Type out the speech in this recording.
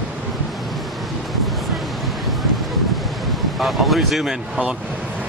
Let me zoom in. Hold on.